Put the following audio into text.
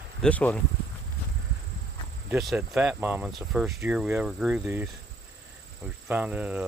This one just said Fat Mama. It's the first year we ever grew these. We found it at a